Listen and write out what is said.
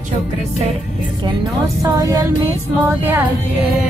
Hecho crecer, es que no soy el mismo de ayer.